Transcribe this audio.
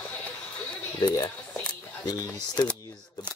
But yeah, they still use the